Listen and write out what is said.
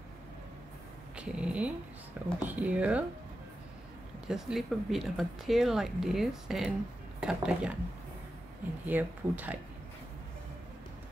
Okay, so here just leave a bit of a tail like this and cut the yarn, and here pull tight.